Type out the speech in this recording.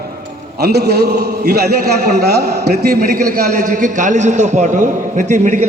అందుకు ఇవి అదే కాకుండా ప్రతి మెడికల్ కాలేజీకి కాలేజీతో పాటు ప్రతి మెడికల్